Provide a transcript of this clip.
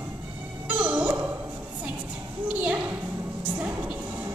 Du zeigst mir, wo es lang geht.